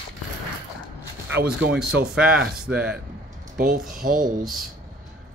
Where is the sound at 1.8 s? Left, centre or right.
Centre.